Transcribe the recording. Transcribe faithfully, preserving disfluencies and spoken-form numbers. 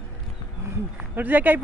Pero siya kay.